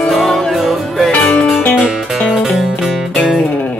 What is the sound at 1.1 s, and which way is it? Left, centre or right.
Music, left.